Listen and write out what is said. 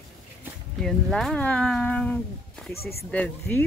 Yun lang. This is the view.